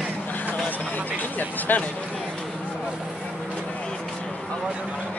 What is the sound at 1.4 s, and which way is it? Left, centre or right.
Speech, left.